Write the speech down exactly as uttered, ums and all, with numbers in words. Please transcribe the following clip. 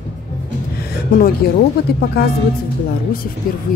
Многие роботы показываются в Беларуси впервые.